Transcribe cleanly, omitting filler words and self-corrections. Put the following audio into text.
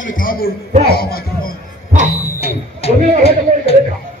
Kabur kawo microphone. Wani ya haka mai gare ka.